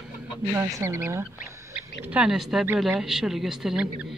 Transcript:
Bundan sonra bir tanesi de böyle şöyle göstereyim.